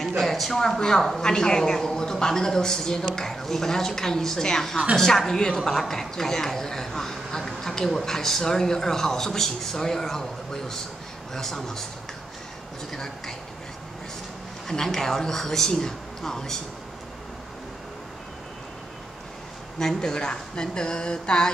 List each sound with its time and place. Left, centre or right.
0.0 s speech: centre
14.7 s speech: centre
19.8 s speech: centre